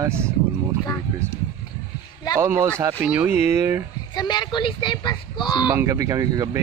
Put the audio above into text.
Almost Merry Christmas. Almost Happy New Year. Sa Miyerkules na yung Pasko. Simbang gabi kami kagabi.